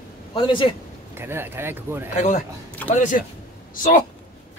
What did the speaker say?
花这边切，开来开来，过来，开过来，花这边切，收。